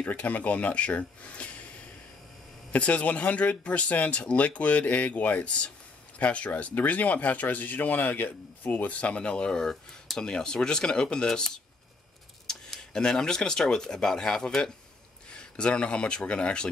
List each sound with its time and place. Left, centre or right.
0.0 s speech: left
2.8 s speech: left; by 11.6 s centre
12.5 s tick-tock: centre
12.9 s speech: centre